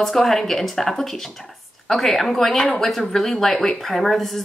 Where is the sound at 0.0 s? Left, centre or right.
Centre.